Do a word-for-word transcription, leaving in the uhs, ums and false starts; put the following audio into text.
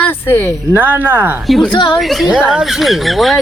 છે. ના ના. પૂછો આવશે. હે, આવશે. ઓય.